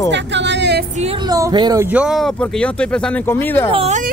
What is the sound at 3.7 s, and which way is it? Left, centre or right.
Speech, right.